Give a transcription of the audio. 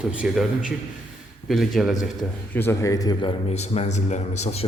Tövsiyə edərdim ki, belə gələcəkdə gözəl həyət evlərimiz, mənzillərimiz satışa.